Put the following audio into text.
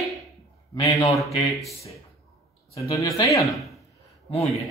Menor que 0. ¿Se entendió hasta ahí o no? Muy bien.